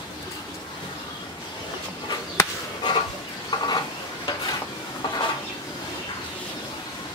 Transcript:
(no speech)